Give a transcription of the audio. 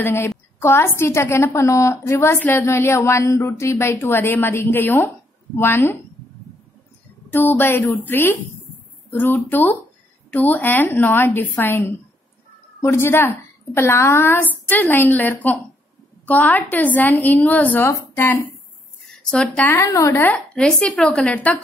எழுதுங்க. காஸ் டீட்டாக்கு என்ன பண்ணுவோம்? ரிவர்ஸ்ல எழுதணும் இல்லையா? 1 root 3 by 2. அதே மாதிரி இங்கேயும் 1, 2 by root 3, root 2, 2 and not define. முடிஞ்சுதா? இப்ப லாஸ்ட் லைன்ல இருக்கும். Cot is an inverse of tan. So டேனோட reciprocal எடுத்தா.